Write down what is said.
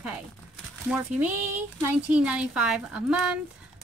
Okay, Morphi Me, $19.95 a month.